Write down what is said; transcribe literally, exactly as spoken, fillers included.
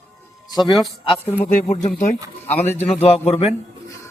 So viewers, আজকের মতো এ পর্যন্তই। আমাদের জন্য দোয়া করবেন।